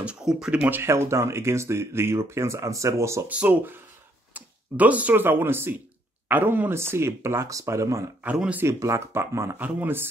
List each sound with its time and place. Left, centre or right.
0.0 s speech: centre
0.8 s speech: right
3.3 s speech: right
7.4 s speech: right
9.6 s speech: right